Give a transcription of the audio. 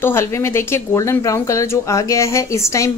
तो हलवे में देखिए golden brown colour जो आ गया है, इस टाइम।